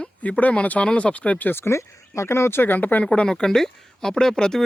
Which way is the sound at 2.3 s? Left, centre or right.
Left.